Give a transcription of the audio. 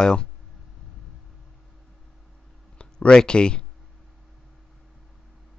Ricky.